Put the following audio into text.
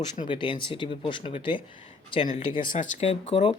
প্রশ্ন পেতে, এনসিটিবির প্রশ্ন পেতে চ্যানেলটিকে সাবস্ক্রাইব করো।